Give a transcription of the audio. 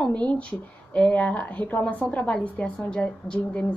Geralmente, a reclamação trabalhista e ação de indenização.